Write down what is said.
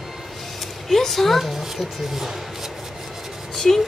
え、3？手ついで。身